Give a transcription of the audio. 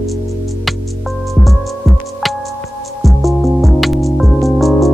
(no speech)